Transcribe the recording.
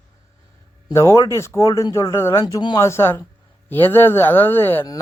இந்த volt is கோல்டுன்னு சொல்கிறதெல்லாம் சும்மா சார். எது எது அதாவது.